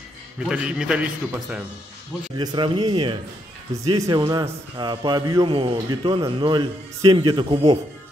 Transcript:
Металлическую поставим. Для сравнения, здесь у нас по объему бетона 0,7 где-то кубов.